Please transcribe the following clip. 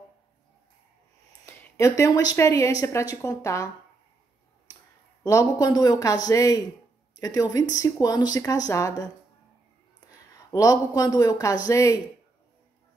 Eu tenho uma experiência para te contar. Logo quando eu casei, eu tenho 25 anos de casada. Logo quando eu casei,